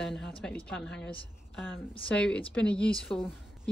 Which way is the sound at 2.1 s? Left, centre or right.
Centre.